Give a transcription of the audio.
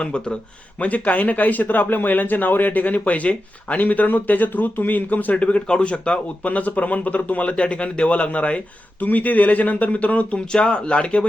प्रमाणपत्र. म्हणजे काही ना काही क्षेत्र आपल्या महिलांच्या नावावर या ठिकाणी पाहिजे आणि मित्रांनो, त्याच्या थ्रू तुम्ही इन्कम सर्टिफिकेट काढू शकता. उत्पन्नाचं प्रमाणपत्र तुम्हाला त्या ठिकाणी द्यावं लागणार आहे. तुम्ही ते दिल्याच्या नंतर मित्रांनो, तुमच्या लाडक्या